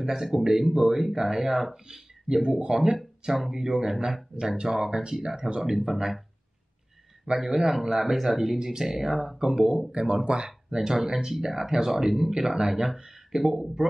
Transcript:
Chúng ta sẽ cùng đến với cái nhiệm vụ khó nhất trong video ngày hôm nay dành cho các anh chị đã theo dõi đến phần này. Và nhớ rằng là bây giờ thì Lim Jim sẽ công bố cái món quà dành cho những anh chị đã theo dõi đến cái đoạn này nhá. Cái bộ